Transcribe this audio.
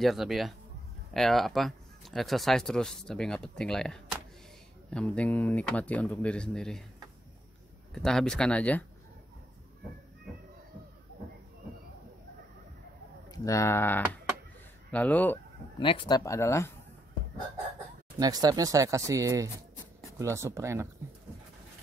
Tapi ya, exercise terus, tapi nggak penting lah ya. Yang penting menikmati untuk diri sendiri. Kita habiskan aja. Nah, lalu next step adalah, next stepnya saya kasih gula super enak.